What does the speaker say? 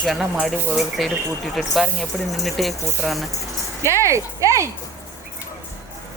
இல்லைன்னா மறுபடியும் ஒரு ஒரு சைடு கூட்டி விட்டுட்டு பாருங்க எப்படி நின்றுட்டே கூட்டுறான்னு. ஏய் ஏய்.